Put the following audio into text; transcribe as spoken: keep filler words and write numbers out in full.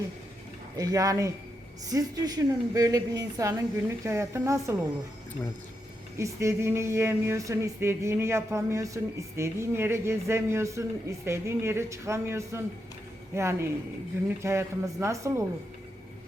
E yani siz düşünün, böyle bir insanın günlük hayatı nasıl olur? Evet. İstediğini yiyemiyorsun, istediğini yapamıyorsun, istediğin yere gezemiyorsun, istediğin yere çıkamıyorsun. Yani günlük hayatımız nasıl olur?